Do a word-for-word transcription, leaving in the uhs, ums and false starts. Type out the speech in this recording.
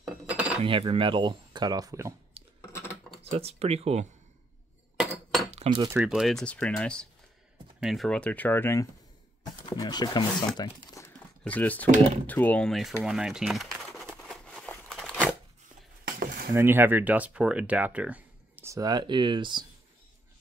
And you have your metal cutoff wheel. So that's pretty cool. Comes with three blades, it's pretty nice. I mean, for what they're charging, you know, it should come with something. Because it is tool, tool only for one nineteen. And then you have your dust port adapter. So that is